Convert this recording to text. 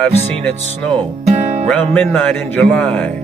I've seen it snow round midnight in July.